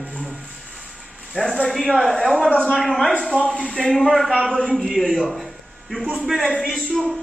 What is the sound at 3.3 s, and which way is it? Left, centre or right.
Speech, right.